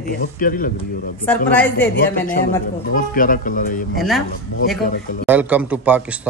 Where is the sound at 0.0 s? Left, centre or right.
Left.